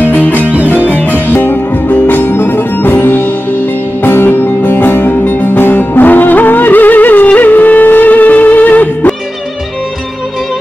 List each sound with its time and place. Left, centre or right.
0.0 s music: left